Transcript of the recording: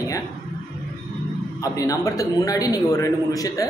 அப்படி நம்புறதுக்கு முன்னாடி நீங்கள் ஒரு 2-3 விஷயத்த.